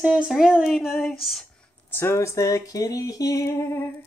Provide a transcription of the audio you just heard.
This is really nice. So's the kitty here.